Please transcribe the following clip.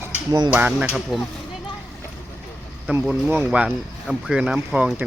ม่วงหวานนะครับผม ตำบลม่วงหวานอำเภอน้ำพองจัง